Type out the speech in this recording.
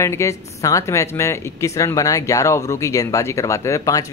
के 7 मैच में 21 रन बनाए, 11 ओवरों की गेंदबाजी करवाते हुए 5।